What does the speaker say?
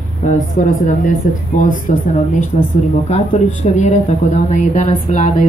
Skoro 70% stanovništva su rimokatoličke vjere, tako da ona i danas vlada.